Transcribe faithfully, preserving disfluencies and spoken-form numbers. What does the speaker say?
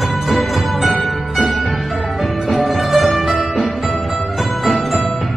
(no speech)